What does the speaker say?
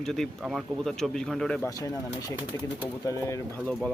যদি আমার কবুতর 24 ঘন্টা উড়ে বাসায় না নামে, সেক্ষেত্রে কিন্তু কবুতরের ভালো বলা।